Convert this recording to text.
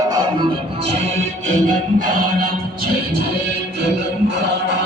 జై తెలంగాణ, జై జై తెలంగాణ.